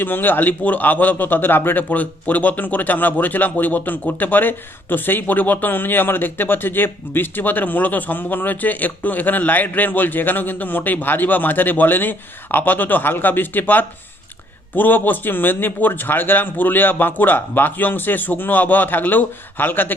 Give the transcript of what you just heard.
পশ্চিমবঙ্গে আলিপুর আবহাওয়া দপ্তর তাদের আপডেটে পরিবর্তন করেছে, আমরা বলেছিলাম পরিবর্তন করতে পারে। তো সেই পরিবর্তন অনুযায়ী আমরা দেখতে পাচ্ছি যে বৃষ্টিপাতের মূলত সম্ভাবনা রয়েছে। একটু এখানে লাইট রেন বলছে, এখানেও কিন্তু মোটেই ভারী বা মাঝারি বলেনি, আপাতত হালকা বৃষ্টিপাত। পূর্ব পশ্চিম মেদিনীপুর, ঝাড়গ্রাম, পুরুলিয়া, বাঁকুড়া বাকি অংশে শুকনো আবহাওয়া থাকলেও হালকা থেকে